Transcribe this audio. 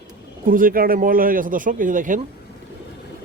ক্রুজের কারণে ময়লা হয়ে গেছে দর্শক, এই যে দেখেন।